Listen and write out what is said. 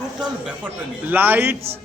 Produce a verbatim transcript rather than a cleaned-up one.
Total ব্যাপারটা নিয়ে। Lights.